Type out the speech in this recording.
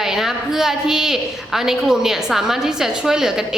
นะเพื่อที่ในกลุ่มเนี่ยสามารถที่จะช่วยเหลือกันเ